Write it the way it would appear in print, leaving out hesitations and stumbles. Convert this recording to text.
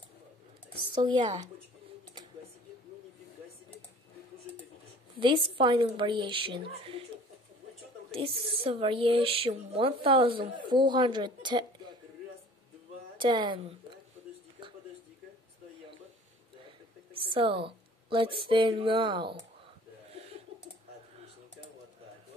So yeah, this final variation, this variation 1410. So let's see now.